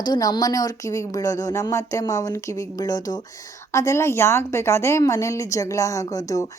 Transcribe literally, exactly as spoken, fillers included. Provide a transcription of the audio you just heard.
ಅದು ನಮ್ಮ ಮನೆಯವ್ರ ಕಿವಿಗೆ ಬೀಳೋದು, ನಮ್ಮ ಅತ್ತೆ ಮಾವನ ಕಿವಿಗೆ ಬೀಳೋದು, ಅದೆಲ್ಲ ಯಾಕೆ ಬೇಕು? ಅದೇ ಮನೆಯಲ್ಲಿ ಜಗಳ ಆಗೋದು.